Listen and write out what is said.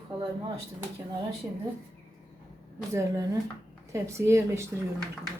Yufkalarımı açtım bir kenara. Şimdi üzerlerini tepsiye yerleştiriyorum arkadaşlar.